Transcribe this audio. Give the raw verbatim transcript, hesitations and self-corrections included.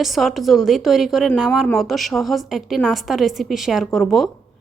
চট জলদি তৈরি করে নেওয়ার মতো সহজ একটি নাস্তার রেসিপি শেয়ার করব।